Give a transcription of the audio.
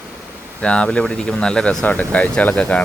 രാവിലെ ഇവിടെ ഇരിക്കുമ്പോൾ നല്ല രസമായിട്ട് കാഴ്ചകളൊക്കെ കാണാൻ.